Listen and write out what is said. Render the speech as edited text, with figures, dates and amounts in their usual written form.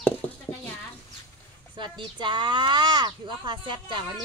รถจักรยาน สวัสดีจ้า พี่ว่าพาแซ่บจ้าวันน